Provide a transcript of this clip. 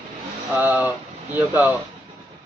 ఈ యొక్క.